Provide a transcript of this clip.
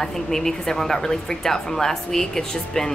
I think maybe because everyone got really freaked out from last week, it's just been